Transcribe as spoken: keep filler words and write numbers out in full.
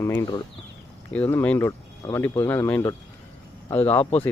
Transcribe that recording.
Main road இது வந்து main road. வண்டி போகுதுன்னா அந்த மெயின் ரோடு. அதுக்கு ஆப்போசிட்.